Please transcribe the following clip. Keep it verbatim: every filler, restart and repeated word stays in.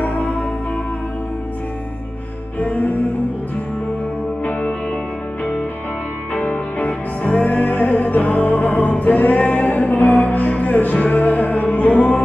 Perdu. C'est dans tes bras que je.